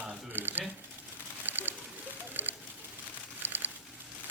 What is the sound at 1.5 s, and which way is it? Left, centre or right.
Ratchet, right.